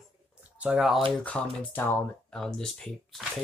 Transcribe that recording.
So I got all your comments down on this page.